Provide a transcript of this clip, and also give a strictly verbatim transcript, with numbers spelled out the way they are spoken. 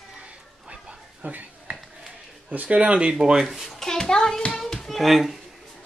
Wipe off. Okay. Let's go down, D boy. Okay, don't Okay.